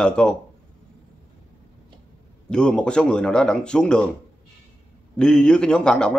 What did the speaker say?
Cô đưa một cái số người nào đó đặng xuống đường đi dưới cái nhóm phản động đó.